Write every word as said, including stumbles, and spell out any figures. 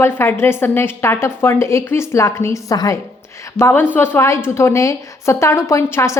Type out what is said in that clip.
ફેડરેશનને startup fund એકવીસ લાખની સહાય. બાવન સ્વસહાય જૂથોને સત્તાણું પોઈન્ટ છાસઠ.